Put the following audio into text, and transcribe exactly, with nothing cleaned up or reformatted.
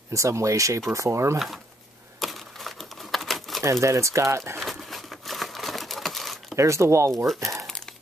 In some way, shape, or form. And then it's got, there's the wall wart.